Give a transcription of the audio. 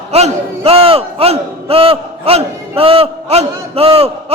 আল্লাহ আল্লাহ আল্লাহ আল্লাহ।